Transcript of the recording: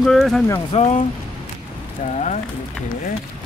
한글 설명서. 자, 이렇게.